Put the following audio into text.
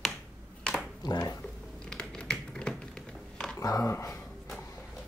Đây. Đó.